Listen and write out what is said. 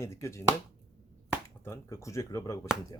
느껴지는 어떤 그 구조의 글러브라고 보시면 돼요.